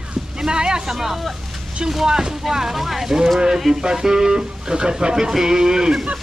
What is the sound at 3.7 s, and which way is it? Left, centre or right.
Speech, centre.